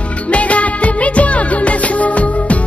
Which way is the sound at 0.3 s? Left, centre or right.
Left.